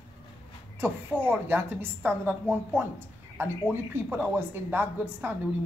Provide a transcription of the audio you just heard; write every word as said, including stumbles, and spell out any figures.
To fall, you had to be standing at one point. And the only people that was in that good standing were the